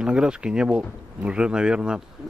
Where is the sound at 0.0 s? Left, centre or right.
Centre.